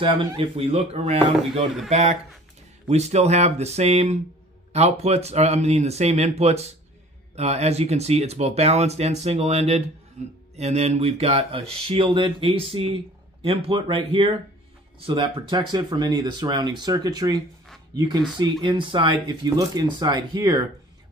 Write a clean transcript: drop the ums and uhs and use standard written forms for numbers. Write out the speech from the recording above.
If we look around, we go to the back, we still have the same outputs, I mean the same inputs. As you can see, it's both balanced and single-ended. And then we've got a shielded AC input right here, so that protects it from any of the surrounding circuitry. You can see inside, if you look inside here,